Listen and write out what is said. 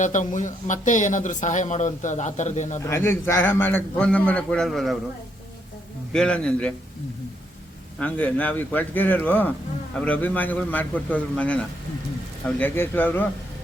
ಅಥವಾ ಮತ್ತೆ ಏನಾದರೂ ಸಹಾಯ ಮಾಡುವಂಥದ್ದು ಆ ಥರದ್ದು ಏನಾದರೂ? ಅದಕ್ಕೆ ಸಹಾಯ ಮಾಡಕ್ಕೆ ಫೋನ್ ನಂಬರ್ ಕೊಡಲ್ವಲ್ಲ ಅವರು, ಕೇಳೋಣಂದ್ರೆ. ಹಂಗೆ ನಾವು ಈ ಕೊರಟಗೆರೆಯವರು ಅವ್ರ ಅಭಿಮಾನಿಗಳು ಮಾಡಿಕೊಟ್ಟು ಹೋದ್ರು ಮನೆನ. ಅವ್ರು ಜಗ್ಗೇಶ್ ಅವರು.